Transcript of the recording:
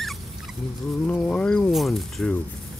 No, I want to.